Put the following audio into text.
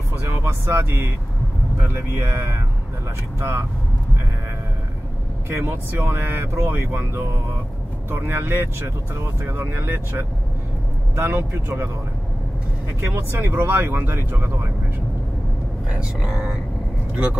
Siamo passati per le vie della città, che emozione provi quando torni a Lecce, tutte le volte che torni a Lecce, da non più giocatore? E che emozioni provavi quando eri giocatore invece? Sono due